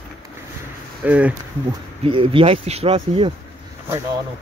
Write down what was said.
Wie heißt die Straße hier? Keine Ahnung.